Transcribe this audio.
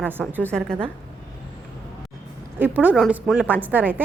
రసం చూసారు కదా. ఇప్పుడు 2 స్పూన్ల పంచదార అయితే.